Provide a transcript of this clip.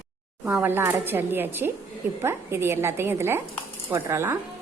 மாவெல்லாம் அரைச்சி அள்ளியாச்சு. இப்போ இது எல்லாத்தையும் இதில் போட்டுறலாம்.